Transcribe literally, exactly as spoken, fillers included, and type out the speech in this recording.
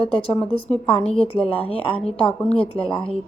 तर त्याच्यामध्येच मी पाणी घेतलेलं आहे आणि टाकून घेतलेलं आहे.